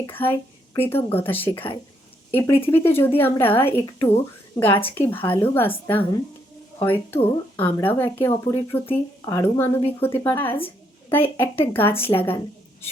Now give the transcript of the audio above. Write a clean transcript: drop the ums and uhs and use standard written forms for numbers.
শেখায়, কৃতজ্ঞতা শেখায়। এই পৃথিবীতে যদি আমরা একটু গাছকে ভালোবাসতাম, হয়তো আমরাও একে অপরের প্রতি আরও মানবিক হতে পারতাম। তাই একটা গাছ লাগান।